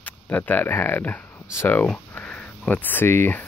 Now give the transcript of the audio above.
that that had. So let's see.